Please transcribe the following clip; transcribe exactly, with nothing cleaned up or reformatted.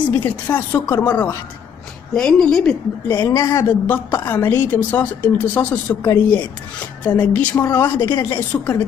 نسبة ارتفاع السكر مرة واحدة. لأن ليه بت... لأنها بتبطئ عملية امتصاص امتصاص السكريات، فما تجيش مرة واحدة كده تلاقي السكر.